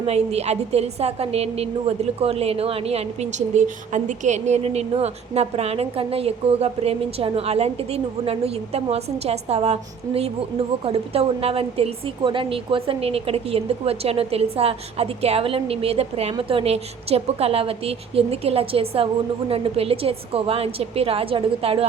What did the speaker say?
అర్థమైంది. అది తెలిసాక నేను నిన్ను వదులుకోలేను అని అనిపించింది. అందుకే నేను నిన్ను నా ప్రాణం కన్నా ఎక్కువగా ప్రేమించాను. అలాంటిది నువ్వు నన్ను ఇంత మోసం చేస్తావా? నువ్వు కడుపుతో ఉన్నావని తెలిసి కూడా నీకోసం నేను ఇక్కడికి ఎందుకు వచ్చానో తెలుసా? అది కేవలం నీ మీద ప్రేమతోనే. చెప్పు కళావతి, ఎందుకు ఇలా చేసావు? నువ్వు నన్ను పెళ్లి చేసుకోవా అని చెప్పి రాజు అడుగుతాడు.